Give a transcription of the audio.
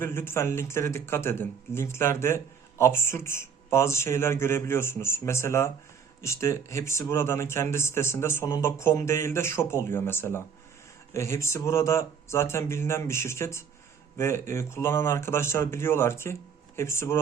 Lütfen linklere dikkat edin. Linklerde absürt bazı şeyler görebiliyorsunuz. Mesela işte Hepsiburada'nın kendi sitesinde sonunda com değil de shop oluyor mesela. Hepsiburada zaten bilinen bir şirket ve kullanan arkadaşlar biliyorlar ki Hepsi burada.